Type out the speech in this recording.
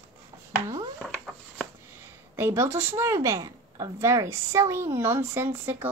They built a snowman, a very silly, nonsensical.